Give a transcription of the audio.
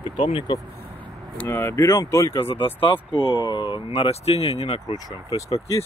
Питомников. Берем только за доставку, на растения не накручиваем. То есть как есть.